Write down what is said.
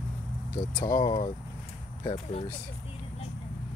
The tall peppers.